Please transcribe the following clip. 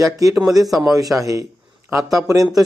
या किटमध्ये समावेश आहे. आतापर्यंत.